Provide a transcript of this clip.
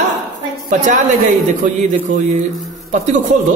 पचा ले गई। देखो ये पत्ती को खोल दो।